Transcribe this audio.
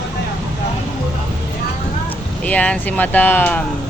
Ayan si Madam.